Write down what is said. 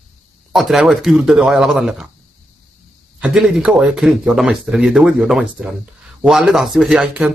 Oo tirahan waad kii hurdada hooya labada liqa. Haddii laydinka waayo kaniinkii oo dhammaystiran iyo dawadii oo dhammaystiran, waalidaasi wixii ay keento.